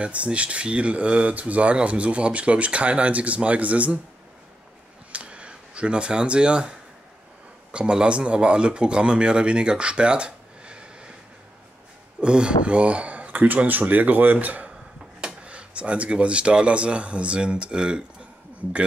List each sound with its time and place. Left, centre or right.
0.0 s speech: right
5.1 s a sound: right
7.7 s speech: right
12.2 s speech: right
15.1 s speech: right